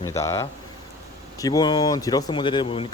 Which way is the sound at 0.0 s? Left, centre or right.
Centre.